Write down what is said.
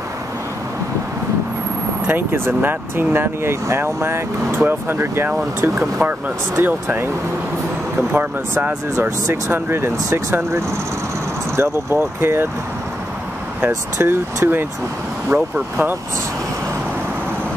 Tank is a 1998 Almac 1200 gallon two compartment steel tank. Compartment sizes are 600 and 600. It's a double bulkhead. Has two 2-inch Roper pumps.